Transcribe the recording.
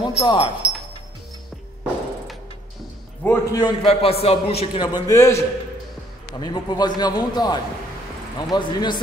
Vontade. Vou aqui onde vai passar a bucha aqui na bandeja. Também vou pôr vaselina à vontade. Então vaselina.